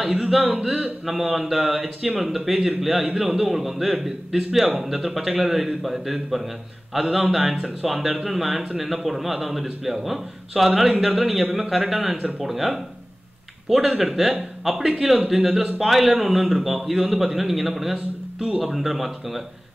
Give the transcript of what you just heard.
இதுதான் வந்து நம்ம அந்த HTML இந்த பேஜ் இருக்கு இல்லையா, இதுல வந்து உங்களுக்கு வந்து டிஸ்பிளே ஆகும். இந்த இடத்துல பச்சை கலர்ல எழுதி பாருங்க, அதுதான் வந்து ஆன்சர். ஸோ அந்த இடத்துல நம்ம ஆன்சர் என்ன போடுறோமோ அதான் வந்து டிஸ்பிளே ஆகும். ஸோ அதனால இந்த இடத்துல நீங்க எப்பயுமே கரெக்டான ஆன்சர் போடுங்க. போட்டதுக்கு அடுத்து அப்படியே கீழே வந்துட்டு இந்த இடத்துல ஸ்பாய்லர்னு ஒன்று இருக்கும். இது வந்து பார்த்தீங்கன்னா நீங்க என்ன பண்ணுங்க, 2 அப்படின்ற மாத்திக்கோங்க.